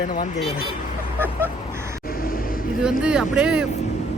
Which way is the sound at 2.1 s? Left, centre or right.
Left.